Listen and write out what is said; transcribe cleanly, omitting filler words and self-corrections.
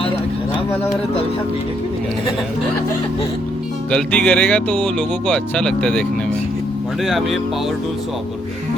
खराब वाला हो रहा, तभी आप वीडियो क्यों नहीं कर? गलती करेगा तो लोगों को अच्छा लगता है देखने में. म्हणजे आम्ही पॉवर टूल्स वापरतो.